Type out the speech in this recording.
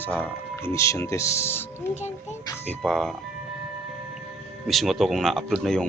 Sa emission test. Ipa mismo to kung na-upload na yung.